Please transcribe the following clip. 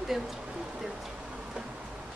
Dentro, dentro.